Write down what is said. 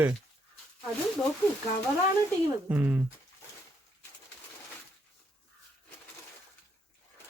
അത് നോക്കൂ, കവറാണ് ഇട്ടിരിക്കുന്നത്.